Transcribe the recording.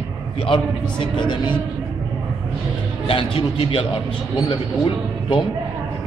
في artery في السكة، ده مين؟ ده anterior tibial artery. جملة بتقول توم.